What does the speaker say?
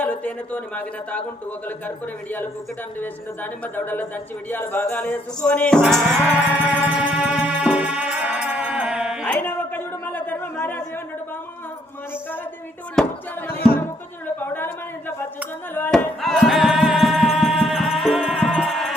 తేనెతోని మాగిన తాగుంటూ ఒకరు కర్పూర విడియాలు కుక్కటండు వేసిన దానిమ్మ దవడల దంచి విడియాలు బాగా వేసుకొని అయినా ఒక్క చూడు మళ్ళా ధర్మ మహారాజు ఏమన్నాడు, బామ మాణిక్యాల దేవి ఇటువంటి ముత్యాలు మన ఇంట్లో ముక్కజొన్నలు పౌడాలు మన ఇంట్లో పచ్చజొన్నలు.